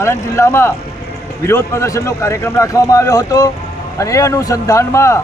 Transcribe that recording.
આણંદ જિલ્લામાં વિરોધ પ્રદર્શનનો કાર્યક્રમ રાખવામાં આવ્યો હતો અને એ અનુસંધાનમાં.